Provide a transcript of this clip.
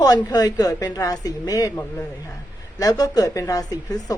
คนเคยเกิดเป็นราศีเมษหมดเลยค่ะ แล้วก็เกิดเป็นราศีพฤษภ